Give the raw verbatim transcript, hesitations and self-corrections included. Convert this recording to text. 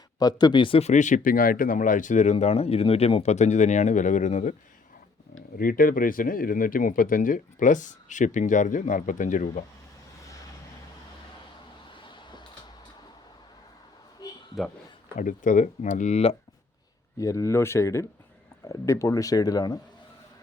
പത്ത് piece free shipping ആയിട്ട് നമ്മൾ അയച്ചു തരുന്നതാണ്. ഇരുന്നൂറ്റി മുപ്പത്തഞ്ച് തന്നെയാണ് വില വരുന്നത്. റീറ്റെയിൽ പ്രൈസിന് ഇരുന്നൂറ്റി മുപ്പത്തഞ്ച് plus shipping charge നാൽപ്പത്തഞ്ച് രൂപ. ഇതാ അടുത്തത് നല്ല യെല്ലോ ഷെയ്ഡിൽ, അടിപൊളി ഷെയ്ഡിലാണ്.